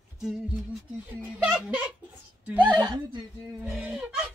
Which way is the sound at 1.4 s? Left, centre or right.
Centre.